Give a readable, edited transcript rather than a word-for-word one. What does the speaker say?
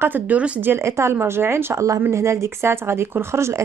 بقات الدروس ديال الإطار المرجعي. ان شاء الله من هنا لديك الساعة غادي يكون خرج.